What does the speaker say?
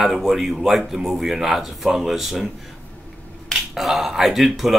Matter whether you like the movie or not, it's a fun listen. I did put